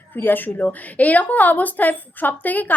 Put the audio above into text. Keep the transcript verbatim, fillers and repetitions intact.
ফিরিয়া শুইল। এইরকম অবস্থায় সব থেকে।